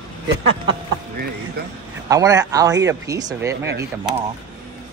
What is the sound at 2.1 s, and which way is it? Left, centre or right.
Speech, centre.